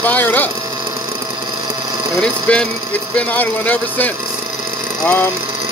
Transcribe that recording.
Fired up, and it's been idling ever since.